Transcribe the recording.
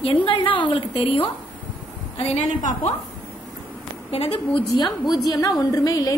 எண்கள்னா உங்களுக்கு தெரியும், அது என்னன்னு பார்ப்போம். எனது பூஜ்ஜியம், பூஜ்ஜியம்னா ஒன்றுமே இல்லை.